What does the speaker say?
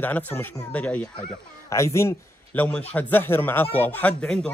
على نفسها، مش محتاجه اي حاجة. عايزين لو مش هتزهر معاكم أو حد عنده.